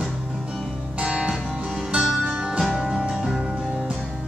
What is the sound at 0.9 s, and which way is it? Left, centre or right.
Music, right.